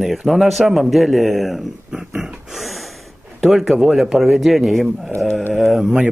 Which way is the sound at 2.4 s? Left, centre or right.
Centre.